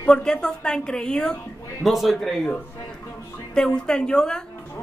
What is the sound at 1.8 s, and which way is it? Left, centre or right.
Speech, centre.